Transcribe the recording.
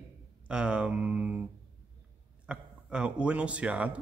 O enunciado.